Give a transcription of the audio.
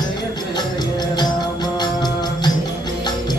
Jaya Jaya Rama.